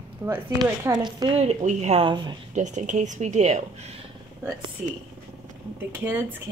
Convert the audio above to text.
Let's see what kind of food we have, just in case we do. Let's see. The kids